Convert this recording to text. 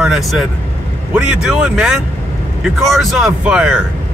And I said, "What are you doing, man? Your car's on fire."